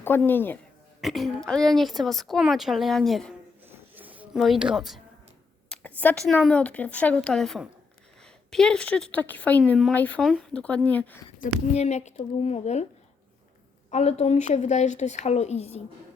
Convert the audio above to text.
Dokładnie nie wiem. Ale ja nie chcę was kłamać, ale ja nie wiem. Moi drodzy. Zaczynamy od pierwszego telefonu. Pierwszy to taki fajny MyPhone. Dokładnie zapomniałem, jaki to był model. Ale to mi się wydaje, że to jest Halo Easy.